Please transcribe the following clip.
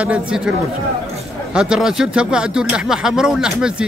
قناة زيتون مرجان. هذا الراجل تلقى عنده اللحمة حمراء واللحمة زينة.